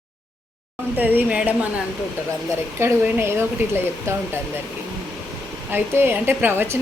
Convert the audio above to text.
ఉంటుంది మేడం అని అంటుంటారు అందరు. ఎక్కడ పోయినా ఏదో ఒకటి ఇట్లా చెప్తూ ఉంటారు అందరికీ. అయితే అంటే ప్రవచనం.